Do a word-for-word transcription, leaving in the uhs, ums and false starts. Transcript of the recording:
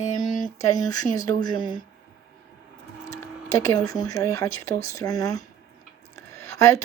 Ten już nie zdążymy. Tak ja już muszę jechać w tą stronę. Ale